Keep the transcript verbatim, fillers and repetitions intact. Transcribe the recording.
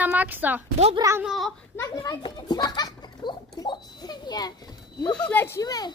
Na maksa. Dobra, no, nagrywajcie mnie. Nie. Już lecimy.